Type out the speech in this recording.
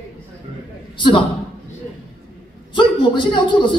是吧？所以我们现在要做的事。